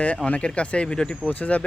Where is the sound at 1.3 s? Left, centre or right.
Left.